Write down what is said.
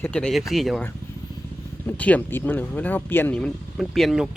เฮ็ดจั่งใด FC จะว่า มันเชื่อมติดมันเลยเวลาเราเปลี่ยนนี่มันเปลี่ยนยก